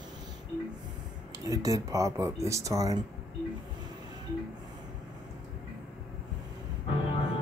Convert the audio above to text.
It did pop up this time.